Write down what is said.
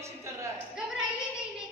कर रहा है। घबराइए नहीं।